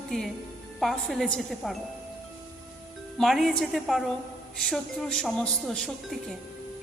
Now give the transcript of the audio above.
দিয়ে পা ফেলে যেতে পারো, মারিয়ে যেতে পারো শত্রুর সমস্ত শক্তিকে।